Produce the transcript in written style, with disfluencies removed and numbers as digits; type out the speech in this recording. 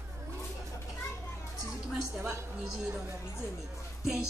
続きましては虹色の湖天。